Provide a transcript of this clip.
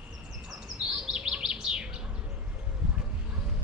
(no speech)